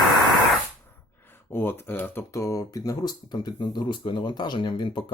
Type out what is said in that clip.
От, тобто під нагрузкою, навантаженням він показує.